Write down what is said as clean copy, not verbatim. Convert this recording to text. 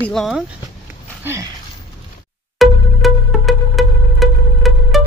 Be long.